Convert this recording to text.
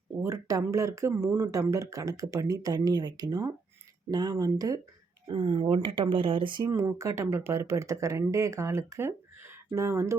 ஒரு டம்ளருக்கு 3 டம்ளர் கணக்கு பண்ணி தண்ணியை வைக்கணும். நான் வந்து 1.5 டம்ளர் அரிசி 3/4 டம்ளர் பருப்பு எடுத்துக்க. 2.25க்கு நான் வந்து.